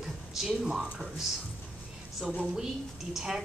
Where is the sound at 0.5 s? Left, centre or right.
Centre.